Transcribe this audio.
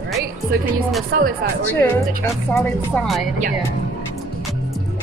Right? So you can use the solid side or you can use the The solid side. Yeah.